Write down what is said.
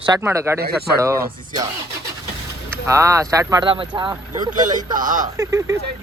Start ಮಾಡು ಗಾಡಿ, start ಮಾಡು. ಶಿಷ್ಯ. ಹಾ, ಸ್ಟಾರ್ಟ್ ಮಾಡ್ದ ಮಚ್ಚ. ನ್ಯೂಟ್ರಲ್ ಐತಾ?